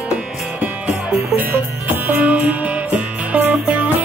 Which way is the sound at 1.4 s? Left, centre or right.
Right.